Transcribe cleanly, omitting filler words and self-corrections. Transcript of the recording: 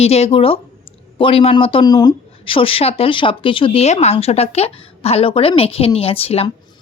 জিরে গুঁড়ো, পরিমাণ মতো নুন, সর্ষা তেল সব কিছু দিয়ে মাংসটাকে ভালো করে মেখে নিয়েছিলাম।